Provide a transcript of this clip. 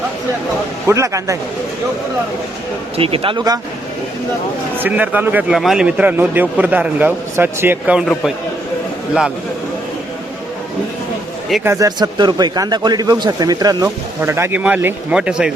कुठला कांदा आहे? ठीक आहे. तालुका? सिन्नर तालुक्यातला माल आहे मित्रांनो. देवपूर धारणगाव, 751 रुपये. लाल 1070 रुपये. कांदा क्वालिटी बघू शकता मित्रांनो, थोडा डागी माल आहे, मोठ्या साईज.